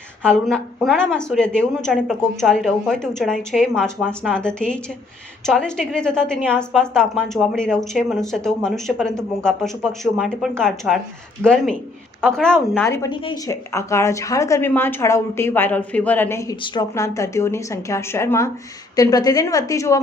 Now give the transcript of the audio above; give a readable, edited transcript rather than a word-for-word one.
હાલ ઉનાળામાં સૂર્યદેવનો જાણે પ્રકોપ ચાલી રહ્યો હોય તેવું જણાય છે. માર્ચ માસના અંતથી જ 40 ડિગ્રી તથા તેની આસપાસ તાપમાન જોવા મળી રહ્યું છે. મનુષ્ય તો મનુષ્ય, પરંતુ મૂંગા પશુ પક્ષીઓ માટે પણ કાળઝાળ ગરમી અકળાવનારી બની ગઈ છે. આ કાળઝાળ ગરમીમાં ઝાડા ઉલટી, વાયરલ ફીવર અને હીટસ્ટ્રોકના દર્દીઓની સંખ્યા શહેરમાં દિન પ્રતિદિન વધતી જોવા.